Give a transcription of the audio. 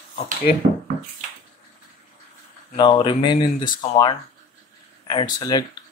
Okay, now remain in this command and select